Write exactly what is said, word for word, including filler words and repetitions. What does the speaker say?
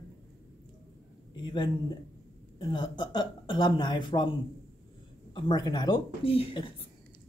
Even an uh, uh, alumni from American Idol. Yes.